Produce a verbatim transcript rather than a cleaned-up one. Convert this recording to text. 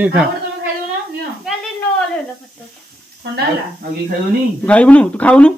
ଆଉ ଗୋଟେ ତମେ ଖାଇଦଉନ, ନିଅ। ଥଣ୍ଡା ହେଲା। ଆଉ କିଏ ଖାଇବନି? ତୁ ଖାଇବୁନୁ? ତୁ ଖାଉନୁ।